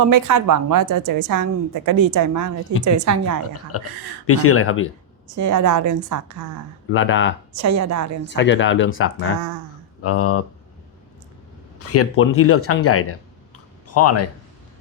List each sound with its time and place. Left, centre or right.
0.1 s a woman's voice: right
3.7 s speech: left
5.4 s a woman's voice: right
6.9 s speech: left
7.5 s a woman's voice: right
8.3 s speech: left
11.9 s speech: left